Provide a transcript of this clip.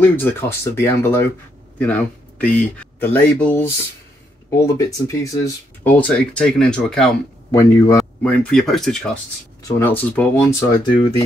Includes the cost of the envelope, you know, the labels, all the bits and pieces, all taken into account when you for your postage costs. Someone else has bought one, so I do the